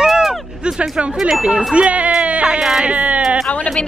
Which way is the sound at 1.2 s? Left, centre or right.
Centre.